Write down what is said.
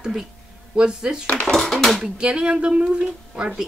Was this featured in the beginning of the movie or at the